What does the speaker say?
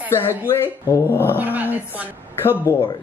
Segway? What about this one? Cupboard.